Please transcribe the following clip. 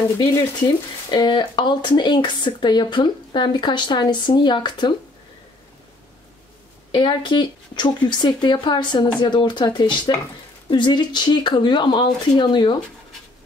De belirteyim. Altını en kısıkta yapın. Ben birkaç tanesini yaktım. Eğer ki çok yüksekte yaparsanız ya da orta ateşte üzeri çiğ kalıyor ama altı yanıyor.